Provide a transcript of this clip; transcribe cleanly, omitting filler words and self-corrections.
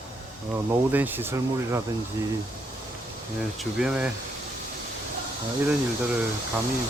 노후된 시설물이라든지 주변에 이런 일들을 감히.